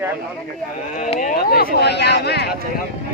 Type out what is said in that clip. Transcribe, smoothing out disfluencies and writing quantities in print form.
โอ้คอยาวมาก ชัดเลยครับ